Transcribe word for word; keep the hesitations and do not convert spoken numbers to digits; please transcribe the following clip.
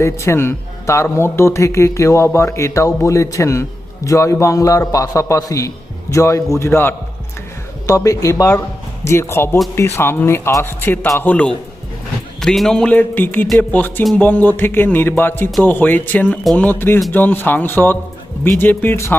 বলেছেন, তার মধ্য থেকে কেউ আবার এটাও বলেছেন, জয় বাংলার পাশাপাশি জয় গুজরাট। তবে এবার যে খবরটি সামনে আসছে তা হলো, তৃণমূলের টিকিটে পশ্চিমবঙ্গ থেকে নির্বাচিত হয়েছেন উনত্রিশ জন সাংসদ। বিজেপির।